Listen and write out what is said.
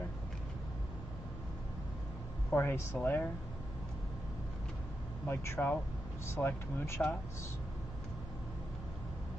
Jorge Soler, Mike Trout, Select Moonshots.